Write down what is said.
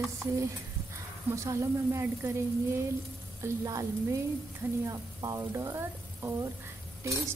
जैसे मसालों में हम ऐड करेंगे लाल मिर्च, धनिया पाउडर और टेस्ट।